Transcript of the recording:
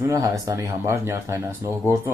Հայաստանի համար նյարդայնացնող գործոն։